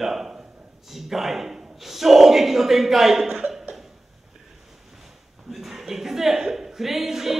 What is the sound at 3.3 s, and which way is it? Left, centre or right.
Cough, centre.